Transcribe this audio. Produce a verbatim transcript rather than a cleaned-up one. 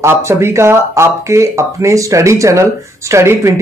आप सभी का आपके अपने study channel study twenty.